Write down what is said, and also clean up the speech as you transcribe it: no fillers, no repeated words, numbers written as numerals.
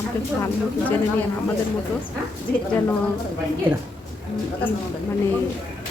একটু ভালো মতো জেনে নিয়ে আমাদের মতো যেন মানে।